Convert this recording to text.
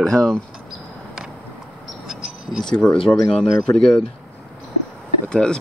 At home. You can see where it was rubbing on there pretty good. But this